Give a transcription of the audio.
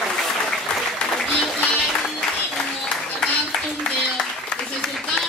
Wir bleiben in Erwartung des Resultats.